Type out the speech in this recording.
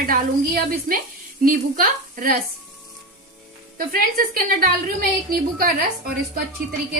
डालूंगी अब इसमें नींबू का रस। तो फ्रेंड्स इसके अंदर डाल रही हूँ मैं एक नींबू का रस और इसको अच्छी तरीके